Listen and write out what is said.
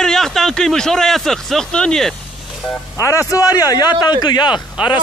Yağ tankıymış, oraya sık. Sıktığın yer. Arası var ya, yağ tankı yağ. Arası.